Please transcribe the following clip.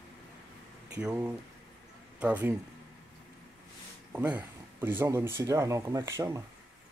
Que eu tava em... Como é? Prisão domiciliar? Não, como é que chama?